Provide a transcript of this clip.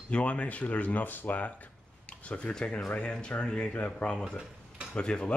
You want to make sure there's enough slack. So if you're taking a right-hand turn, you ain't gonna have a problem with it. But if you have a